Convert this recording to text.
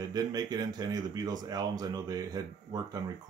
It didn't make it into any of the Beatles albums. I know they had worked on recording.